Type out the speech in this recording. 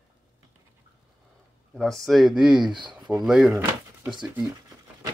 And I save these for later, just to eat.